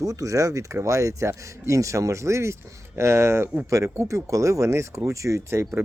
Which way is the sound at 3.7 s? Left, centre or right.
Right.